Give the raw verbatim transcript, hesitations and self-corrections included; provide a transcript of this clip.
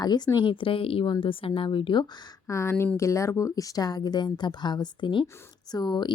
ಹಾಗೆ ಸ್ನೇಹಿತರೆ, ಈ ಒಂದು ಸಣ್ಣ ವಿಡಿಯೋ ನಿಮಗೆಲ್ಲರಿಗೂ ಇಷ್ಟ ಆಗಿದೆ ಅಂತ ಭಾವಿಸ್ತೀನಿ. ಸೊ.